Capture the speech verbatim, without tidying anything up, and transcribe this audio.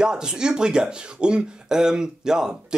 Ja, das Übrige, um ähm, ja,